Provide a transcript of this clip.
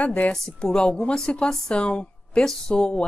Agradece por alguma situação, pessoa,